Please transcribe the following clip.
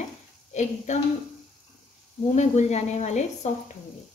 एकदम मुंह में घुल जाने वाले सॉफ्ट होंगे।